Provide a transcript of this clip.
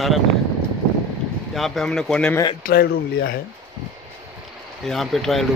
में। यहाँ पे हमने कोने में ट्रायल रूम लिया है, यहाँ पे ट्रायल रूम।